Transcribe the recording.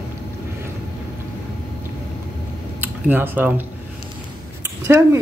Yeah, so tell me.